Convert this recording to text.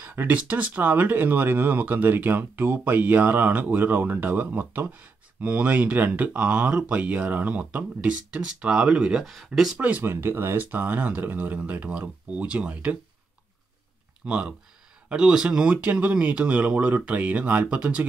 Distance travelled എന്ന് പറയുന്നത് നമുക്ക് എന്തായിരിക്കാം? 2 പൈ ആർ ആണ് ഒരു റൗണ്ട് ഉണ്ടാവുക. മൊത്തം 3 ഇൻറ്റു 2 6 പൈ ആർ ആണ് മൊത്തം ഡിസ്റ്റൻസ് ട്രാവൽ വരിക. ഡിസ്പ്ലേസ്മെൻറ്റ്, അതായത് സ്ഥാനാന്തരം എന്ന് പറയുന്നത് എന്തായിട്ട് മാറും? പൂജ്യമായിട്ട് മാറും. അടുത്ത ക്വസ്റ്റ്യൻ, 150 മീറ്റർ നീളമുള്ള ഒരു ട്രെയിൻ 45